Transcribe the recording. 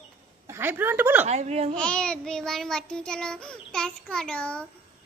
High এভরিওয়ানটা বলো। Hi everyone. Hey everyone, watching, চলো touch করো।